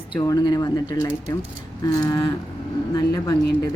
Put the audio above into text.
Stone ഇങ്ങനെ വന്നിട്ടുള്ള item നല്ല ഭംഗിയുണ്ട്.